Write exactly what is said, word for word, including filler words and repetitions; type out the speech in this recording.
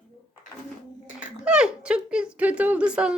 Ay, çok kötü oldu.